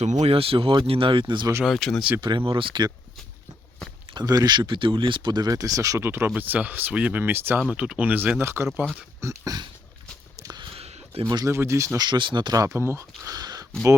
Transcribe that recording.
Тому я сьогодні, навіть незважаючи на ці приморозки, вирішив піти в ліс, подивитися, що тут робиться своїми місцями, тут у низинах Карпат. Та й, можливо, дійсно щось натрапимо. Бо